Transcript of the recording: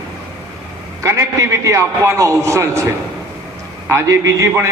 Connectivity આપવાનો અવસર છે. આજે બીજી પણ.